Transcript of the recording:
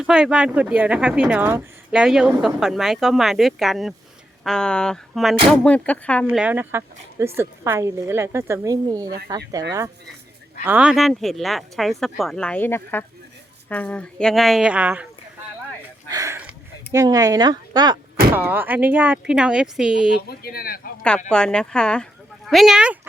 ค่อยบ้านคนเดียวนะคะ พี่น้องแล้วยายอุ้มกับขอนไม้ก็มาด้วยกัน มันก็มืดก็ค่ำแล้วนะคะ รู้สึกไฟหรืออะไรก็จะไม่มีนะคะ แต่ว่า อ๋อ นั่นเห็นแล้วใช้สปอตไลท์นะคะ ยังไง ยังไงเนาะก็ขออนุญาตพี่น้อง FC กลับก่อนนะคะไม่ยัง